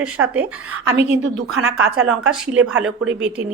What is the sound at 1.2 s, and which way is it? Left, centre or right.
Speech, right.